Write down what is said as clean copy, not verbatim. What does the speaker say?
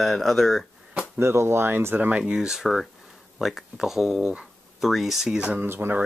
And other little lines that I might use for like the whole 3 seasons whenever.